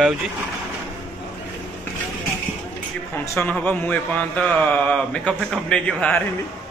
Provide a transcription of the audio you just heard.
ହେଉଛି ଫଙ୍କସନ୍ ହବ। ମୁଁ ଏପର୍ଯ୍ୟନ୍ତ ମେକଅପ୍ ଫେକଅପ୍ ନେଇକି ବାହାରିନି।